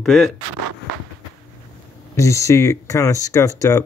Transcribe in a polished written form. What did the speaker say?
Bit. As you see, it kind of scuffed up.